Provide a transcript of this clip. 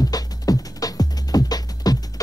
(no speech)